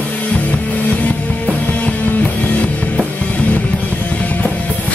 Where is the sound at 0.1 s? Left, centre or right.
Left.